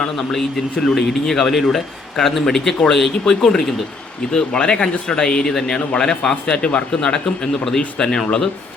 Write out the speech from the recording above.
നമ്മൾ ഈ ജംഗ്ഷനിലൂടെ ഇടുങ്ങിയ കവലയിലൂടെ കടന്ന് മെഡിക്കൽ കോളേജിലേക്ക് പോയിക്കൊണ്ടിരിക്കുന്നത്. ഇത് വളരെ കൺജസ്റ്റഡ് ആയ ഏരിയ തന്നെയാണ്. വളരെ ഫാസ്റ്റായിട്ട് വർക്ക് നടക്കും എന്ന് പ്രതീക്ഷ തന്നെയാണുള്ളത്.